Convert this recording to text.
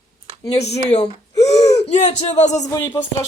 Nie żyją. Nie, trzeba zadzwonić po straż.